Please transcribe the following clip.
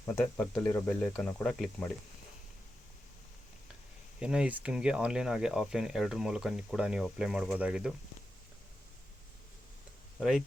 ಮತ್ತು ಪಕ್ಕದಲ್ಲಿರೋ ಬೆಲ್ ಐಕನ್ನ ಕೂಡ ಕ್ಲಿಕ್ ಮಾಡಿ. ಇನ್ನು ಈ ಸ್ಕೀಮ್ಗೆ ಆನ್ಲೈನ್ ಹಾಗೆ ಆಫ್ಲೈನ್ ಎರಡರ ಮೂಲಕ ಕೂಡ ನೀವು ಅಪ್ಲೈ ಮಾಡ್ಬೋದಾಗಿದ್ದು. ರೈತ.